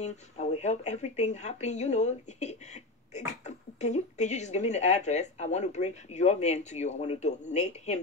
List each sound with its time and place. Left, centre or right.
0.0 s a woman's voice: left